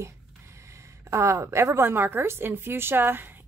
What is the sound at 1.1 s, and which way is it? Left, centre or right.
A woman's voice, right.